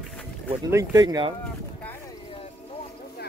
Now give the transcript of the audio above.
Quấn linh tinh lắm.